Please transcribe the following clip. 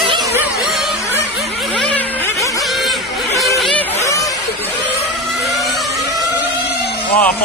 哇！